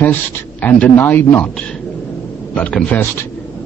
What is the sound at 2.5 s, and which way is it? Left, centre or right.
Speech, centre.